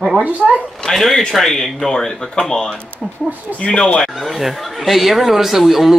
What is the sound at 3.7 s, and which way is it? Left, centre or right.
Speech, left.